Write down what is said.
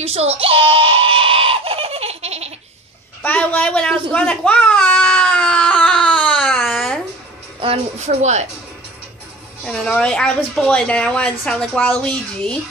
Your soul. By the way, when I was going like, wah! On for what? I don't know. I was bored and I wanted to sound like Waluigi.